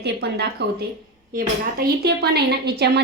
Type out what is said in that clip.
ते पण दाखवते. हे बघा, आता इथे पण आहे ना याच्यामध्ये.